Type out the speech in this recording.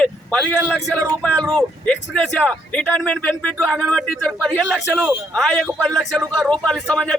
15 లక్షల రూపాయలు ex gratia retirement benefit anganwadi teacher 15 లక్షలు, ఆయకు 10 లక్షల రూపాయలు ఇస్తామని.